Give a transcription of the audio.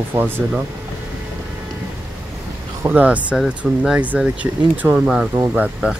فاضلاب. خدا از سرتون نگذره که اینطور مردم بدبخت.